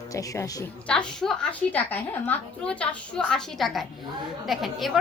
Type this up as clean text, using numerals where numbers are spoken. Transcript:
480। 480 টাকায়, হ্যাঁ, মাত্র 480 টাকায়। দেখেন এবার।